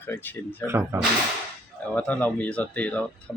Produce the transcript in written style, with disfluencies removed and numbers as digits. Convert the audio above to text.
เคยชินใช่ไหม ครับครับ แต่ว่าถ้าเรามีสติเราทำ